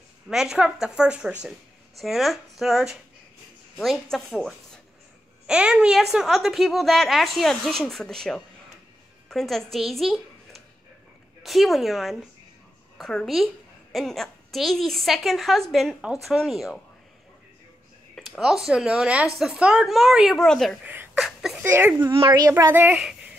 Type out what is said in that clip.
Magikarp, the first person. Santa, third. Link, the fourth. And we have some other people that actually auditioned for the show. Princess Daisy, Kiwanyan, Kirby, and Daisy's second husband, Altonio. Also known as the third Mario brother. The third Mario brother.